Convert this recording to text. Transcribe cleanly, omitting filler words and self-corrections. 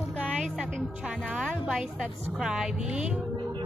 Guys, sa aking channel by subscribing.